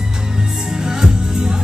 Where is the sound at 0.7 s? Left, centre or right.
Centre.